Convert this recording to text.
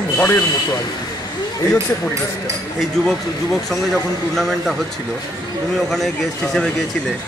ঘরের মতো আর কি। এই হচ্ছে পরিবেশটা। এই যুবক সঙ্গে যখন টুর্নামেন্টটা হচ্ছিল, তুমি ওখানে গেস্ট হিসেবে গিয়েছিলে।